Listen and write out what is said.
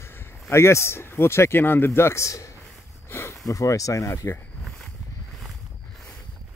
I guess we'll check in on the ducks before I sign out here.